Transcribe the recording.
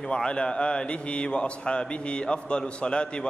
وعلى آله وأصحابه أفضل الصلاة.